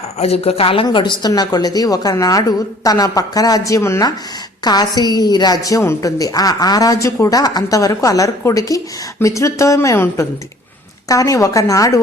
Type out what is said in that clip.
కాలం గడుస్తున్న కొలది ఒకనాడు తన పక్క రాజ్యం ఉన్న కాశీ రాజ్యం ఉంటుంది. ఆ రాజు కూడా అంతవరకు అలర్కుడికి మిత్రుత్వమే ఉంటుంది. కానీ ఒకనాడు